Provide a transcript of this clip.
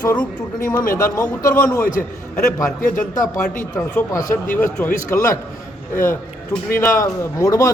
સ્વરૂપ ચૂંટણીમાં મેદાનમાં ઉતરવાનું હોય છે અને ભારતીય જનતા પાર્ટી 365 દિવસ 24 કલાક ચૂંટણીના મોડમાં.